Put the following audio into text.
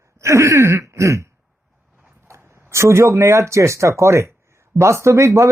সুযোগ নেয়ার চেষ্টা করে। বাস্তবিকভাবে।